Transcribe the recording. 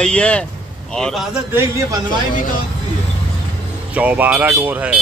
है और हिफाजत देख लिए, बनवाई भी कौन सी है? चौबारा डोर है।